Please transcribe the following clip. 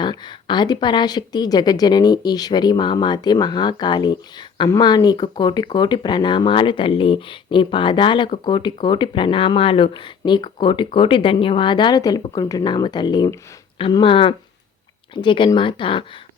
ఆదిపరాశక్తి జగజ్జనని ఈశ్వరి మామాతే మహాకాళి. అమ్మ నీకు కోటి కోటి ప్రణామాలు తల్లి. నీ పాదాలకు కోటి కోటి ప్రణామాలు, నీకు కోటి కోటి ధన్యవాదాలు తెలుపుకుంటున్నాము తల్లి. అమ్మ జగన్మాత.